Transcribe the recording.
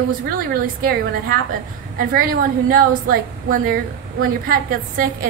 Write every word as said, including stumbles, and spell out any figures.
It was really, really scary when it happened. And for anyone who knows, like when they're when your pet gets sick,